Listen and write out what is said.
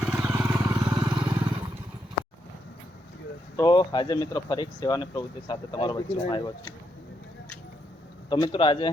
તો આજે મિત્રો, ફરી એક સેવાની પ્રવૃત્તિ સાથે તમારા વચ્ચે હું આવ્યો છું. તો મિત્રો, આજે